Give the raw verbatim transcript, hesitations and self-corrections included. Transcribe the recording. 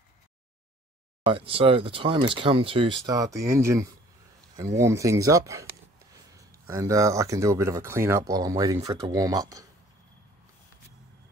Right, so the time has come to start the engine and warm things up, and uh, I can do a bit of a clean up while I'm waiting for it to warm up.